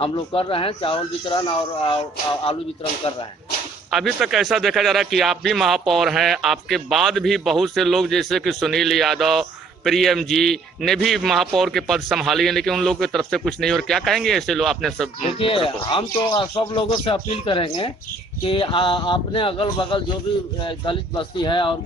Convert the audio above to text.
हम लोग कर रहे हैं, चावल वितरण और आलू वितरण कर रहे हैं। अभी तक ऐसा देखा जा रहा है कि आप भी महापौर हैं, आपके बाद भी बहुत से लोग जैसे कि सुनील यादव, प्रियम जी ने भी महापौर के पद संभाले हैं, लेकिन उन लोगों की तरफ से कुछ नहीं। और क्या कहेंगे ऐसे लोग आपने सब? देखिए, हम तो सब लोगों से अपील करेंगे कि अपने अगल बगल जो भी दलित बस्ती है और।